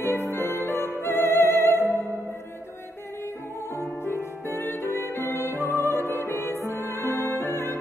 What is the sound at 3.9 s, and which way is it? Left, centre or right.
Music, left.